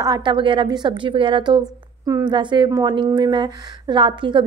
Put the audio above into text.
आटा वगैरह भी, सब्जी वगैरह तो वैसे मॉर्निंग में मैं रात की कभी।